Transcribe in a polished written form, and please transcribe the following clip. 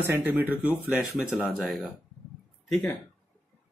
Centimetre cube flash में चला जाएगा, ठीक है।